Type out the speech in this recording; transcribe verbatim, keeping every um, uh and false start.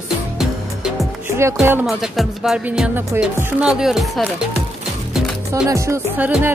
Şuraya koyalım alacaklarımızı. Barbie'nin yanına koyarız. Şunu alıyoruz sarı. Sonra şu sarı nerede?